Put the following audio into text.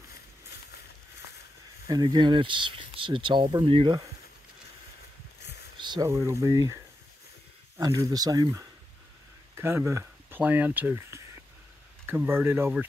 And again, it's all Bermuda, so it'll be under the same kind of a plan to convert it over.